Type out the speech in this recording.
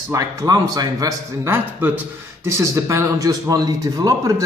Like Clamps, I invest in that, but this is dependent on just one lead developer.